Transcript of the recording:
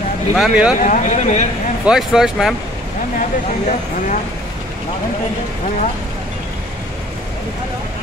Ma'am here. First ma'am.